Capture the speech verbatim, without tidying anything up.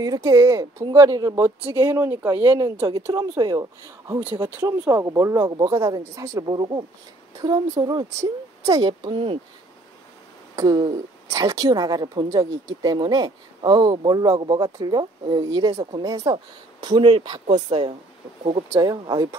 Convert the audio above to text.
이렇게 분갈이를 멋지게 해놓으니까 얘는 저기 트럼소예요. 아우, 제가 트럼소하고 멀로하고 뭐가 다른지 사실 모르고 트럼소를 진짜 예쁜 그 잘 키운 아가를 본 적이 있기 때문에 어우, 멀로하고 뭐가 틀려? 이래서 구매해서 분을 바꿨어요. 고급져요? 아유.